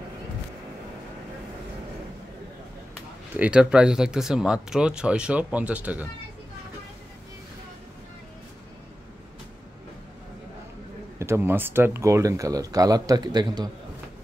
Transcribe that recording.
তো এটার প্রাইসও থাকতেছে মাত্র 650 টাকা। এটা mustard golden colour, কালারটা দেখেন তো।